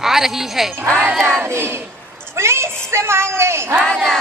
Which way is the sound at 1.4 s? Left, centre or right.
Right.